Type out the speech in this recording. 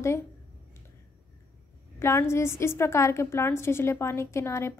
Plants इस प्रकार के प्लांट्स छिछले पानी के किनारे।